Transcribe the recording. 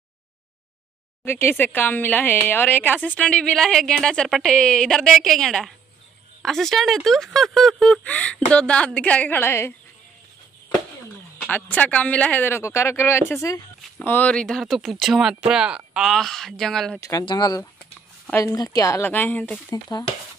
कैसे काम मिला है। और एक असिस्टेंट भी मिला है, गेंडा चरपटे। इधर देख के गेंडा असिस्टेंट है तू। दो दांत दिखा के खड़ा है। अच्छा काम मिला है दोनों को, करो करो अच्छे से। और इधर तो पूछो मत, पूरा आह जंगल हो चुका जंगल। और इनका क्या लगाए हैं देखते हैं था।